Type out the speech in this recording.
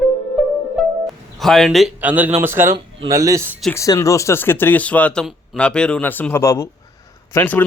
Hi అండి, అందరికీ నమస్కారం. నల్లీస్ చిక్స్ అండ్ రోస్టర్స్కి తిరిగి స్వాగతం. నా పేరు నరసింహబాబు. ఫ్రెండ్స్, ఇప్పుడు